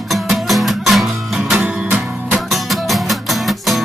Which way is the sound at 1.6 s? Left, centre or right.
Centre.